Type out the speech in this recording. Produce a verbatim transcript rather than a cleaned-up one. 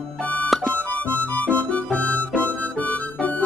(no speech)